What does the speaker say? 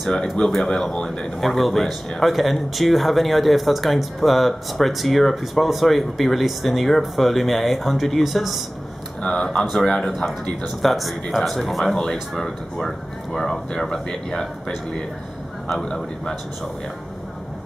It will be available in the marketplace. It will be. Yeah. Okay, and do you have any idea if that's going to spread to Europe as well? Sorry, it will be released in Europe for Lumia 800 users? I'm sorry, I don't have the details of that. You did ask for my colleagues who are out there, but yeah, basically, I would imagine so, yeah.